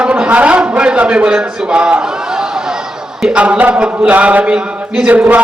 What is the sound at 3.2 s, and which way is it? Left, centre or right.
A man's voice, centre.